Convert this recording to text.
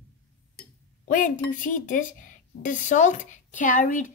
Wait, do you see this? The salt carried